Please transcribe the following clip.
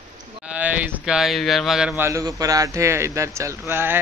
Guys guys गर्मा गर्म आलू के पराठे इधर चल रहा है।